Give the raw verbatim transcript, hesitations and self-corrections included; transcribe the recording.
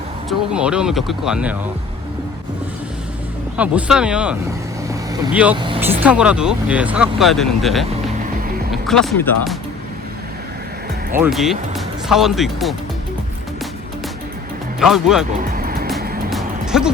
조금 어려움을 겪을 것 같네요. 아, 못 사면 미역 비슷한 거라도 예, 사갖고 가야 되는데 예, 큰일 났습니다. 어, 여기 사원도 있고. 야, 뭐야 이거. 태국.